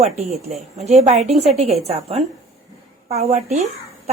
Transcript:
वाटी घेतलंय, म्हणजे बायडिंगसाठी घ्यायचं आपण पाव वाटी.